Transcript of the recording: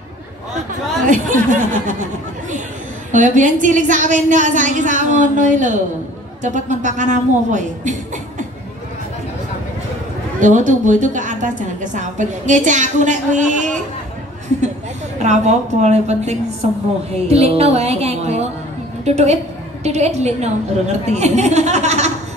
Oh ya biyen cilik sak pendek, saiki sak ngono iki lho. Cepet men pakananmu apa ya? Oh, tumbuh itu ke atas, jangan ke samping. Ngecek aku nek kuwi. Ora apa-apa, yang penting semlohe. Delikno wae kae kok. Tutuke delikno. Ora ngerti.